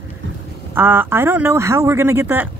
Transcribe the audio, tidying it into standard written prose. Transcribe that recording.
I don't know how we're gonna get that